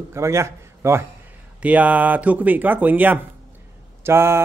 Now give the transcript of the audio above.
Các bác nhá. Rồi thì thưa quý vị các bác của anh em, cho.